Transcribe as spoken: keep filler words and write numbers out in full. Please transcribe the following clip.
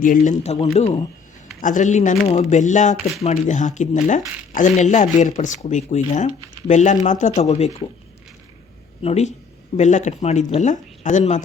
ಎಳ್ಳನ್ನು ತಗೊಂಡು ಅದರಲ್ಲಿ ನಾನು ಬೆಲ್ಲ ಕಟ್ ಮಾಡಿದ್ದು ಹಾಕಿದ್ನಲ್ಲ, ಅದನ್ನೆಲ್ಲ ಬೇರ್ಪಡಿಸ್ಕೋಬೇಕು. ಈಗ ಬೆಲ್ಲನ ಮಾತ್ರ ತಗೋಬೇಕು. ನೋಡಿ, ಬೆಲ್ಲ ಕಟ್ ಮಾಡಿದ್ವಲ್ಲ, ಅದನ್ನು ಮಾತ್ರ.